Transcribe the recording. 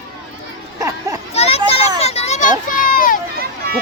चला चला.